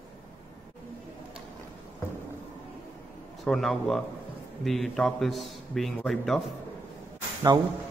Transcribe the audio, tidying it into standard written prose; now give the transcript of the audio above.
So now the top is being wiped off. Now